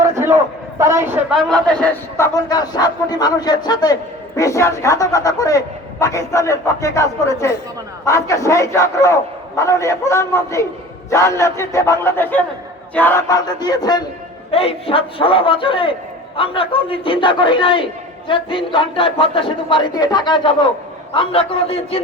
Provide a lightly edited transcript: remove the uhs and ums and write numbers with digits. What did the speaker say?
করেছিল, তারাই সে বাংলাদেশের তখনকার 7 কোটি মানুষের সাথে বিশ্বাসঘাতকতা করে পাকিস্তানের পক্ষে কাজ করেছে। আজকে সেই চক্র মাননীয় প্রধানমন্ত্রী যার নেতৃত্বে বাংলাদেশের চেহারা পাল্টে দিয়েছেন, এই 16 বছরে আমরা কোনদিন চিন্তা করি নাই যে 3 ঘন্টায় পদ্মা সেতু পাড়ি দিয়ে ঢাকায় যাব। আমরা কোনোদিন।